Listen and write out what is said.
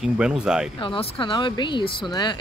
em Buenos Aires. O nosso canal é bem isso, né?